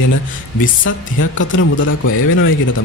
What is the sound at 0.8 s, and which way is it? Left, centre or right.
Speech, left.